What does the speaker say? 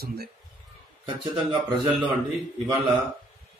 ఖచ్చితంగా ప్రజల్లో అండి ఇవాళ.